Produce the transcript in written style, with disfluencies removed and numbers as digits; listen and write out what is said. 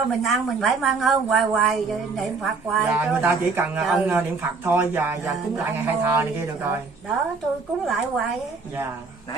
Mình ăn mình phải mang ơn hoài hoài, rồi niệm Phật hoài. Dạ, người ta chỉ cần ông niệm Phật thôi và cúng lại ngày hai thờ này kia được rồi. Đó, tôi cúng lại hoài. Dạ.